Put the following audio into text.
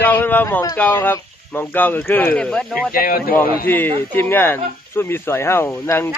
เก่าเพิ่นว่าหมองเก่าครับหมองเก่าก็คือ หมองที่ทีมงานซุ่มมีสอยเฮานั่ง